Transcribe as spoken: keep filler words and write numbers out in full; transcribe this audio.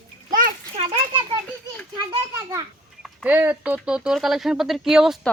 দেখ, সাদা টাকা দিছি, সাদা টাকা। এ তো তো তোর কালেকশন পাতির কি অবস্থা?